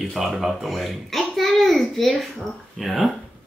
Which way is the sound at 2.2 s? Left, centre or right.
Centre.